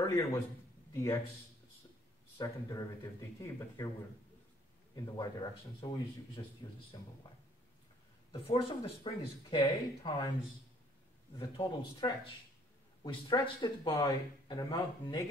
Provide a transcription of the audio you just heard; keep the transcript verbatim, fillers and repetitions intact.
Earlier was dx second derivative dt, but here we're in the y direction, so we just use the symbol y. The force of the spring is K times the total stretch. We stretched it by an amount negative.